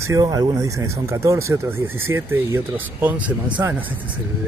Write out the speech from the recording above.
Algunos dicen que son 14, otros 17 y otros 11 manzanas. Este es el